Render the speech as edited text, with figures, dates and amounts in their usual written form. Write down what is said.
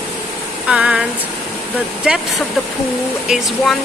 And the depth of the pool is 1